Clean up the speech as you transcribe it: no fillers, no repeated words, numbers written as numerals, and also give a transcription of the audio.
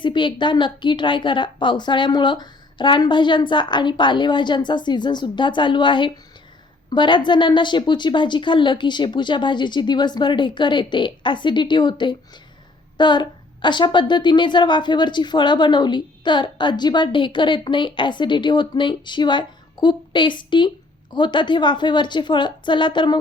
Recipe एकदा नक्की try करा. पावसाळ्यामुळं रानभाज्यांचा आणि पालेभाज्यांचा सीझनसुद्धा चालू आहे. बऱ्याच जणांना शेपूची भाजी खाल्लं की शेपूच्या भाजीची दिवसभर ढेकर येते, ॲसिडिटी होते. तर अशा पद्धतीने जर वाफेवरची फळं बनवली तर अजिबात ढेकर येत नाही, ॲसिडिटी होत नाही, शिवाय खूप टेस्टी होतात हे वाफेवरचे फळं. चला तर मग.